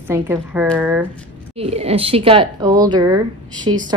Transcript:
Think of her. As she got older, she started.